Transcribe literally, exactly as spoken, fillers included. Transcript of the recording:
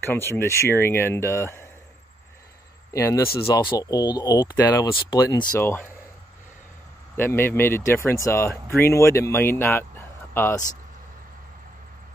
Comes from the shearing, and uh, and this is also old oak that I was splitting, so that may have made a difference. Uh, greenwood, it might not uh,